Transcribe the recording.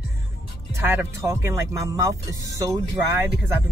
Tired of talking, like my mouth is so dry because I've been